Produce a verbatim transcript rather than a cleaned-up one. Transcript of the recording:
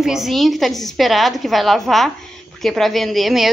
Vizinho que tá desesperado, que vai lavar, porque pra vender mesmo.